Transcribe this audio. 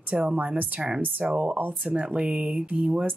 to Omaima's terms. So ultimately, he was